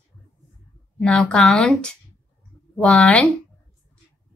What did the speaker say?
Now count 1,